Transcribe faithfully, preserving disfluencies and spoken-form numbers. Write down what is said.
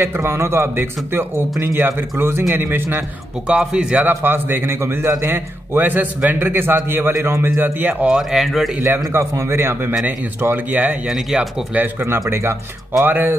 Check करवाना हो तो आप देख सकते हो ओपनिंग या फिर क्लोजिंग एनिमेशन है वो काफी ज्यादा फास्ट देखने को मिल जाते हैं। O S S vendor के साथ ये वाली रोम मिल जाती है और एंड्रॉइड इलेवन का फर्मवेयर यहाँ पे मैंने इंस्टॉल किया है, यानी कि आपको फ्लैश करना पड़ेगा। और।